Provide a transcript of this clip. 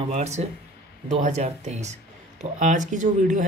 Awards 2023। तो आज की जो वीडियो है।